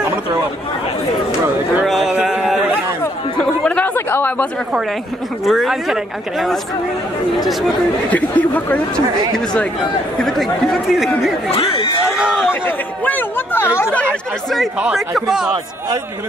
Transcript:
I'm gonna throw up. Bro, what if I was like, oh, I wasn't recording? Were you? I'm kidding, I'm kidding. I was. He just walked right, he walked right up to me. He was like, he looked like he knew you for years. Wait, what the hell? I thought he was gonna say, I couldn't talk. I couldn't.